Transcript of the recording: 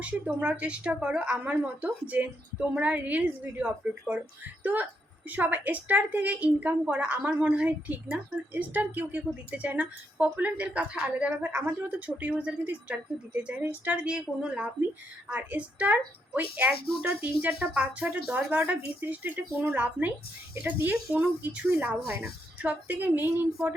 অবশ্যই তোমরাও চেষ্টা করো আমার মতো যে তোমরা reels video upload করো। তো সবাই স্টার থেকে ইনকাম করা আমার মনে হয় ঠিক না, কারণ স্টার কেউ কেউ দিতে চায় না। পপুলারদের কথা আলাদা ব্যাপার, আমাদের মতো ছোটো ইউজার কিন্তু স্টার কেউ দিতে চায় না। স্টার দিয়ে কোনো লাভ নেই। আর স্টার ওই 1 2টা 3 4টা 5 6টা 10 12টা 20 30টা, এটা কোনো লাভ নেই, এটা দিয়ে কোনো কিছুই লাভ হয় না। সব থেকে মেইন ইম্পর্টেন্ট।